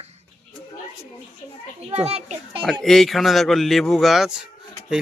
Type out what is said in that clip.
আর এইখানে দেখো লেবু গাছ। এই।